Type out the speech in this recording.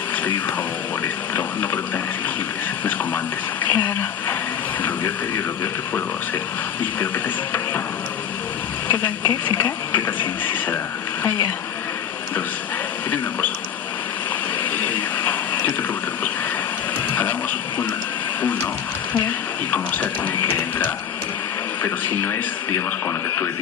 Es pedir favores, pero no podemos tan exigibles, no es como antes. Claro. Lo que yo te digo, lo que yo te puedo hacer. Y, pero ¿qué tal si cae? ¿Qué tal qué? ¿Si cae? ¿Qué tal si se da? Ah, ya. Entonces, yo digo una cosa. Yo te pregunto una cosa. Hagamos uno, Ya. y como sea tiene que entrar. Pero si no es, digamos, con lo que tú.